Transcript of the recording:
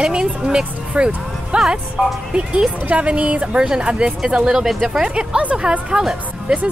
And it means mixed fruit. But the East Javanese version of this is a little bit different. It also has cowlips. This is